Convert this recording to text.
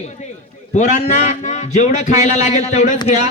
पोरांना जेवढं खायला लागेल तेवढंच घ्या.